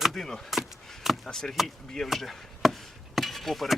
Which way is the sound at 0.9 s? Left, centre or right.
Centre.